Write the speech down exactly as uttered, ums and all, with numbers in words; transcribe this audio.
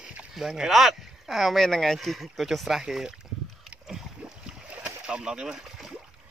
ដឹង ឃើញអត់? អើមែនហ្នឹងឯងជីទៅចុះស្រះគេ តំដល់នេះមក។